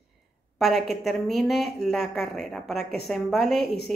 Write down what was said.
Para que termine la carrera, para que se embale y se